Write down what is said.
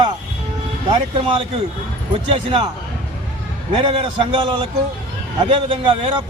కార్యక్రమాలకు వచ్చేసిన వేరే వేరే సంఘాలకు, అదేవిధంగా వేరే.